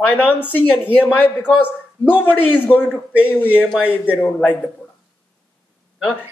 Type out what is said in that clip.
Financing and EMI, because nobody is going to pay you EMI if they don't like the product.